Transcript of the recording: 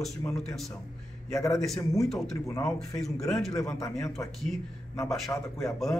De manutenção. E agradecer muito ao tribunal, que fez um grande levantamento aqui na Baixada Cuiabana.